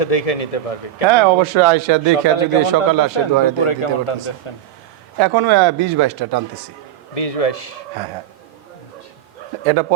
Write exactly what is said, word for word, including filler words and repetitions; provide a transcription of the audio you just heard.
দেখে নিতে পারবে। হ্যাঁ, অবশ্যই আইসা দেখে যদি সকালে আসে দোয়া দিতে পারতেছে। এখন বিশ বাইশটা টানতেছি। বিশ বাইশ। হ্যাঁ হ্যাঁ, এটা।